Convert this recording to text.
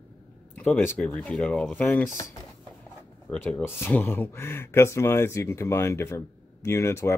But basically a repeat of all the things. Rotate real slow. Customize, you can combine different units,